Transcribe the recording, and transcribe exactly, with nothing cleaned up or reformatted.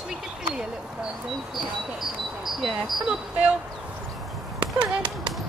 Can we give Billy a little tidy? Yeah, I get something. Yeah, come on, Bill. Come on then.